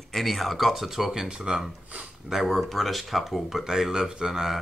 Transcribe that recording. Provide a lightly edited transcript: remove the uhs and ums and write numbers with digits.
Anyhow, I got to talking to them. They were a British couple, but they lived in a